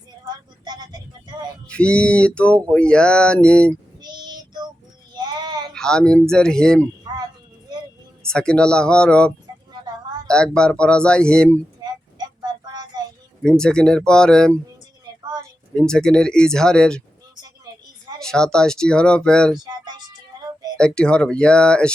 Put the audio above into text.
হরকত তাড়াতাড়ি পড়তে হয়নি। ফি তুগয়ানি। ফি তুগয়ানি। হামিম জের হিম। হামিম জের হিম। সাকিনালা হরফ। সাকিনালা হরফ। একবার পড়া যায় হিম। একবার পড়া যায় হিম। মিম সাকিনের পরে। মিম সাকিনের পরে। মিম সাকিনের ইজহারের। মিম সাকিনের ইজহারের। 27টি হরফের। 27টি হরফের। একটি হরফ ইয়া।